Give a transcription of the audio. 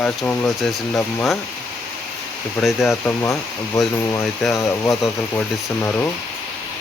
ఆశ్రమంలో చేసిండమ్మ. ఇప్పుడైతే అత్తమ్మ భోజనం అయితే అవ్వాతాతలకు వడ్డిస్తున్నారు.